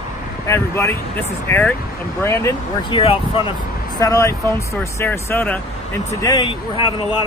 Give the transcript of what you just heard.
Hey everybody, this is Eric and Brandon. We're here out front of Satellite Phone Store Sarasota, and today we're having a lot